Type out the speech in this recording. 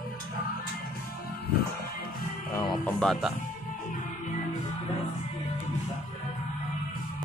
Mga pambata.